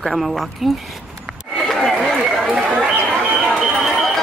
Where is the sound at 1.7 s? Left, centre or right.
Centre.